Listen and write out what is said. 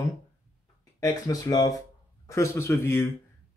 Xmas Love, Christmas With You.